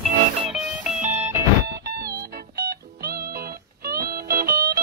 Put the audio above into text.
(no speech)